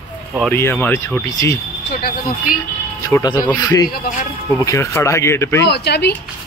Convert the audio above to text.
और ये हमारी छोटी सी छोटा सा बफी, छोटा सा बफी वो खड़ा है गेट पे। चाबी।